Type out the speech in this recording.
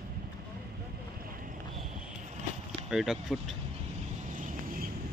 Duck foot.